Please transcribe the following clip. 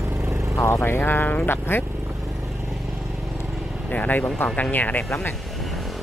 Họ phải đập hết. Này, ở đây vẫn còn căn nhà đẹp lắm này.